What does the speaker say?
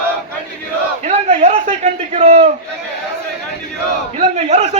இலங்கை அரசை கண்டிக்கிறோம். இலங்கை அரசை.